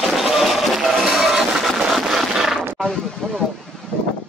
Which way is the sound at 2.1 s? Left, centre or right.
Centre.